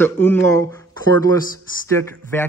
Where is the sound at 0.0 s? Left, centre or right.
Left.